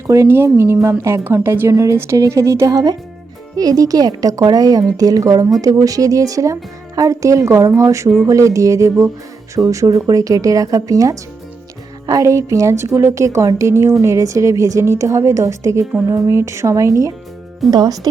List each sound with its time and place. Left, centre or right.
0.1 s speech: right
17.7 s speech: right